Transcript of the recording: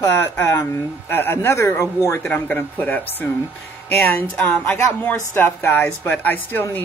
Another award that I'm going to put up soon. And I got more stuff, guys, but I still need.